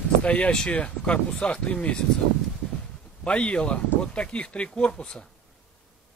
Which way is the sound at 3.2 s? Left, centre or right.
Left.